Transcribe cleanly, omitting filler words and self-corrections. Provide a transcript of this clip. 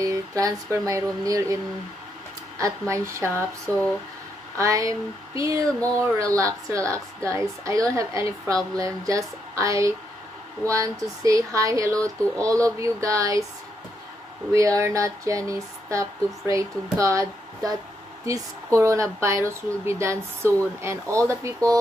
Transfer my room near in at my shop, so I'm feel more relaxed, guys. I don't have any problem. Just I want to say hi, hello to all of you guys. We are not yet stop to pray to God that this coronavirus will be done soon, and all the people.